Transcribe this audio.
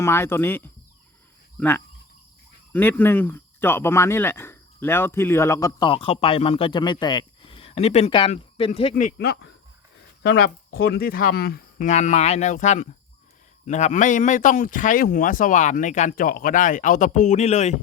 ไม้ตัวนี้ นะ นิดนึงเจาะประมาณนี้แหละ แล้วที่เหลือเราก็ตอกเข้าไปมันก็จะไม่แตก อันนี้เป็นเทคนิคเนาะ สำหรับคนที่ทำงานไม้นะทุกท่าน นะครับ ไม่ต้องใช้หัวสว่านในการเจาะก็ได้ เอาตะปูนี่เลย